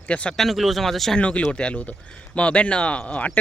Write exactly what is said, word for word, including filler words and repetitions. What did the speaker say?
त्या सत्त्याण्णव किलोवरचं माझं शहाण्णव किलोवरती आलं होतं. मग ब्याण्णव.